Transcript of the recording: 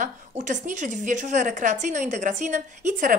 Uczestniczyć w wieczorze rekreacyjno-integracyjnym i ceremonii.